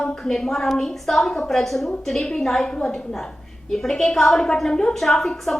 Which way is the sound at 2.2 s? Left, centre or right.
Centre.